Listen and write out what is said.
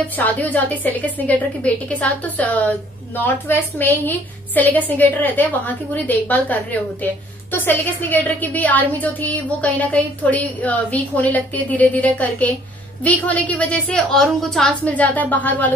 शादी हो जाती है सेल्यूकस निकेटर की बेटी के साथ, तो नॉर्थ वेस्ट में ही सेल्यूकस निकेटर रहते हैं, वहां की पूरी देखभाल कर रहे होते हैं। तो सेल्यूकस निकेटर की भी आर्मी जो थी वो कहीं ना कहीं थोड़ी वीक होने लगती है धीरे धीरे करके। वीक होने की वजह से और उनको चांस मिल जाता है बाहर वालों।